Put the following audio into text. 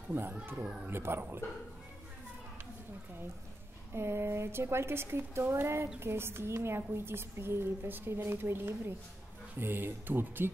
Altro le parole. Ok. C'è qualche scrittore che stimi, a cui ti ispiri per scrivere i tuoi libri? Tutti.